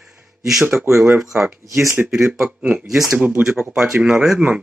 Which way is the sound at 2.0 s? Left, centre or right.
Centre.